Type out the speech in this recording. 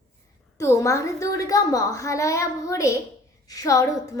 তোমার দুর্গা মহালয়া ভোরে শরৎ।